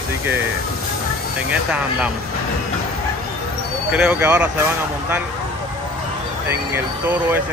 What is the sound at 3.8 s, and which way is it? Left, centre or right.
Speech, centre.